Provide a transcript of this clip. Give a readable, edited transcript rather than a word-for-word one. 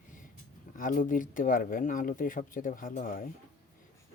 আলু দিতে পারবেন, আলুতেই সবচেয়ে ভালো হয়।